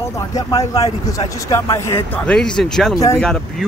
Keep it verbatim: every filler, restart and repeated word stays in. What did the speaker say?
Hold on, get my lighting because I just got my hair done. Ladies and gentlemen, okay? We got a beautiful.